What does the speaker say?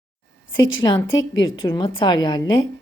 Seçilen tek bir tür materyalle.